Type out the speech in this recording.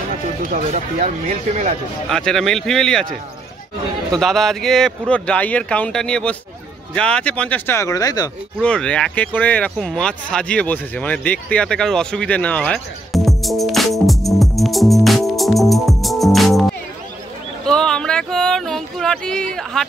1400 হবে। এটা pair male female আছে। আচ্ছা, এটা মেল ফিমেলই আছে। তো দাদা আজকে পুরো ড্রাইয়ের কাউন্টার নিয়ে বস, যা আছে 50 টাকা করে, তাই তো? পুরো র্যাকে করে এরকম মাছ সাজিয়ে বসেছে, মানে দেখতে যাতে কারোর অসুবিধে না হয়। তো আমরা এখন অঙ্কুরহাটি হাট।